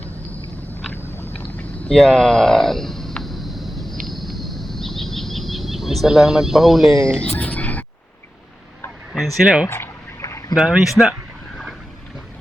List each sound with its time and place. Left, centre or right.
0.0 s vehicle: centre
1.9 s a sound: centre
6.9 s speech: right
7.2 s fowl: centre
9.1 s speech: centre
9.6 s a sound: left
10.5 s speech: centre